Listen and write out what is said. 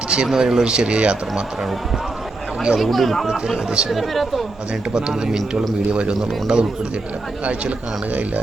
എത്തിച്ചേരുന്ന വരെയുള്ള ഒരു ചെറിയ യാത്ര മാത്രമാണ് ഉൾപ്പെടുത്തിയത്. അല്ലെങ്കിൽ അതുകൂടി ഉൾപ്പെടുത്തിയാൽ ഏകദേശം 18-19 മിനിറ്റോളം വീഡിയോ വരുമെന്നുള്ളതുകൊണ്ട് അത് ഉൾപ്പെടുത്തിയിട്ടില്ല. അപ്പോൾ കാഴ്ചകൾ കാണുക, എല്ലാവരും.